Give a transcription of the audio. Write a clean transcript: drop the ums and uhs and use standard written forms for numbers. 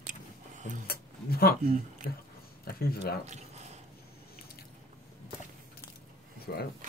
I think that. That's right.